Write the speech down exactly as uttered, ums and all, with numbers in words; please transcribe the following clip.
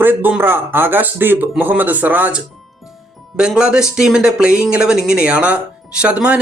ബുംറ, ആകാശ് ദീപ്, മുഹമ്മദ് സിറാജ്. ബംഗ്ലാദേശ് ടീമിന്റെ playing Eleven ഇങ്ങനെയാണ്: ഷദ്മാൻ.